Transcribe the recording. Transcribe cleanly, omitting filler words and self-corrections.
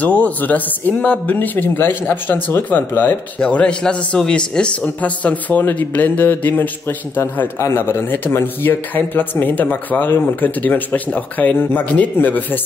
So, sodass es immer bündig mit dem gleichen Abstand zur Rückwand bleibt. Ja, oder ich lasse es so, wie es ist und passe dann vorne die Blende dementsprechend dann halt an. Aber dann hätte man hier keinen Platz mehr hinterm Aquarium und könnte dementsprechend auch keinen Magneten mehr befestigen.